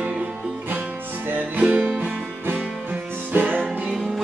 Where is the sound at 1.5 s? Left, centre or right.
Right.